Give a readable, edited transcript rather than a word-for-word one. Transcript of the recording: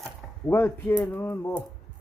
오갈피에는 뭐.